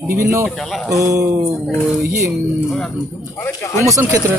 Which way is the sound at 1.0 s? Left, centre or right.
Right.